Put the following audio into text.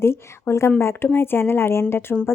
Welcome back to my channel Aryan Rumpa.